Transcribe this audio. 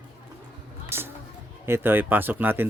Ito, ipasok natin.